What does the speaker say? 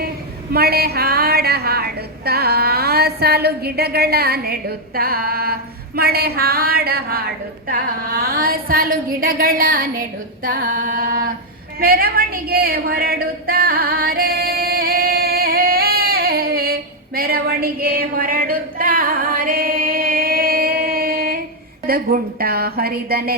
ಮಳೆ ಹಾಡ ಹಾಡುತ್ತಾ, ಸಾಲು ಗಿಡಗಳ ನೆಡುತ್ತಾ, ಮಳೆ ಹಾಡ ಹಾಡುತ್ತಾ, ಸಾಲು ಗಿಡಗಳ ನೆಡುತ್ತಾ, ಮೆರವಣಿಗೆ ಹೊರಡುತ್ತಾರೆ, ಮೆರವಣಿಗೆ ಹೊರಡುತ್ತಾರೆ. ಗುಂಟ ಹರಿದ.